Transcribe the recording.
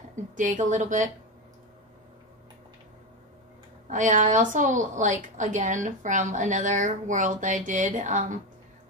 Dig a little bit. Oh yeah, I also, like, again, from another world that I did,